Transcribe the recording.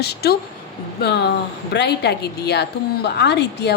ಅಷ್ಟು ಬ್ರೈಟ್ ಆಗಿದ್ದೀಯಾ ತುಂಬ, ಆ ರೀತಿಯ.